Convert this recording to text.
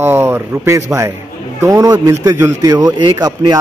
और रुपेश भाई दोनों मिलते जुलते हो, एक अपने।